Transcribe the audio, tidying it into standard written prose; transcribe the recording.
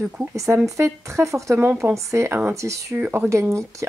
Du coup. Et ça me fait très fortement penser à un tissu organique.